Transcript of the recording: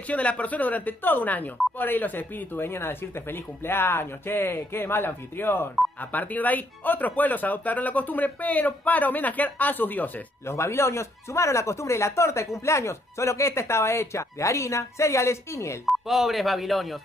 De la persona durante todo un año. Por ahí los espíritus venían a decirte feliz cumpleaños, che, qué mal anfitrión. A partir de ahí, otros pueblos adoptaron la costumbre, pero para homenajear a sus dioses. Los babilonios sumaron la costumbre de la torta de cumpleaños, solo que esta estaba hecha de harina, cereales y miel. Pobres babilonios.